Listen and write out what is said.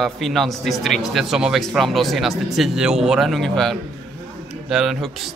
Finansdistriktet som har växt fram de senaste 10 åren ungefär. Där den högsta